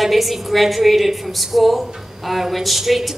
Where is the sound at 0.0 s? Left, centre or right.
Centre.